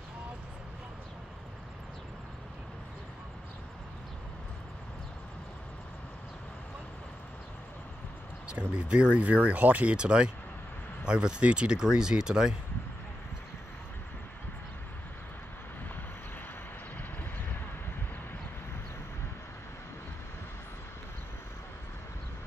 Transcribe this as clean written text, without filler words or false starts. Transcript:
It's going to be very, very hot here today. Over 30 degrees here today.